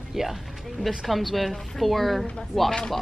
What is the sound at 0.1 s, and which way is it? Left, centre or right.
Speech, centre.